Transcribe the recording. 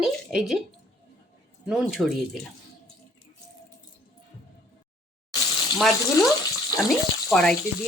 এই যে নুন ছড়িয়ে দিলাম। মাছগুলো আমি কড়াইতে দিয়ে।